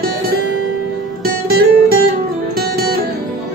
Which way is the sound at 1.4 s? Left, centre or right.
Right.